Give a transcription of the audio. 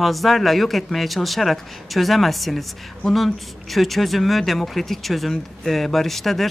Infazlarla yok etmeye çalışarak çözemezsiniz. Bunun çözümü demokratik çözüm barıştadır.